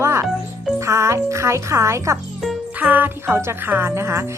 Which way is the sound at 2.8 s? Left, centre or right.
Right.